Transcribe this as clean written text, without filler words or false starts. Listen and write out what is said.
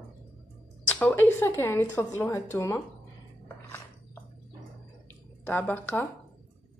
او اي فاكهة يعني تفضلوها نتوما. طبقه.